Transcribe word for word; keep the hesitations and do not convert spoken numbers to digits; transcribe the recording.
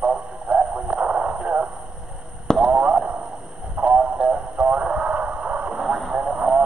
Boats exactly as they should. All right. The clock has started. The three-minute clock.